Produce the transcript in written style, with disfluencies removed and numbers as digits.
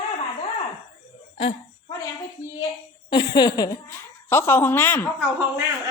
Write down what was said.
บาทเด้อ เออ พ่อแดงไปขี่ เขาเข้าห้องน้ำ เขาเข้าห้องน้ำ